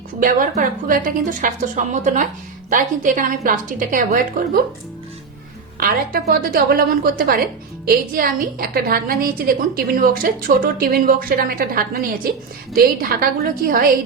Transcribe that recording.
ব্যবহার করা খুব একটা কিন্তু স্বাস্থ্যসম্মত নয়, তাই কিন্তু এখানে আমি প্লাস্টিকটাকে অ্যাভয়েড করব। আর একটা পদ্ধতি অবলম্বন করতে পারেন, এই যে আমি একটা ঢাকনা নিয়েছি, দেখুন টিফিন বক্সের, ছোট টিফিন বক্সের আমি একটা ঢাকনা নিয়েছি। তো এই ঢাকাগুলো কি হয়, এই